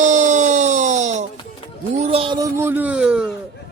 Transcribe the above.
Buğra'nın golü.